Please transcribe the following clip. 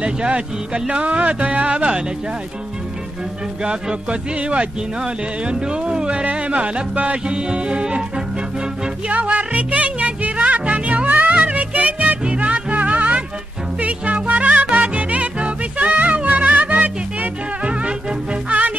Shaashii qallooto yaa baala shaashii, gaaf tokko si wajjin oolee yonduu eree maal abbaashii. Yoo warri keenya jiraatan, yoo warri keenya jiraatan, bishaan waraabaa jedheetu, bishaan waraabaa jedheetu. Ani.